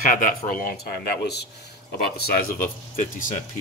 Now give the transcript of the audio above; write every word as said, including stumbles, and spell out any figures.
Had that for a long time. That was about the size of a fifty cent piece.